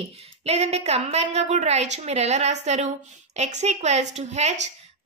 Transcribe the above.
లేదంటే కంబైన్గా కూడా రాయొచ్చు. మీరు ఎలా రాస్తారు? X equals to h.